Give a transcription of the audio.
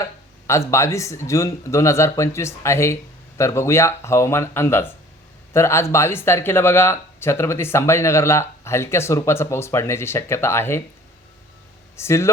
आज 22 जून 2025 आहे, तर बघूया हवामान अंदाज. तर आज 22 तारखेला बघा, छत्रपती संभाजीनगरला हलक्या स्वरूपाचा पाऊस पडण्याची शक्यता आहे. सिल्लोड.